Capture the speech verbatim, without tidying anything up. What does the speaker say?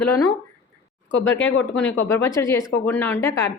అందులోనూ కొబ్బరికాయ కొట్టుకుని కొబ్బరి పచ్చడి చేసుకోకుండా ఉంటే.